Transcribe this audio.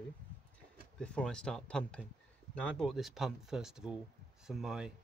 Before I start pumping. Now I bought this pump first of all for my